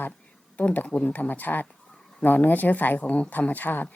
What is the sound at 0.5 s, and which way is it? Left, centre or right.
Speech, left.